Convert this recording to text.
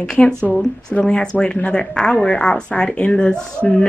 Canceled, so then we had to wait another hour outside in the snow.